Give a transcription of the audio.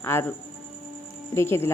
আর রেখে দিলাম।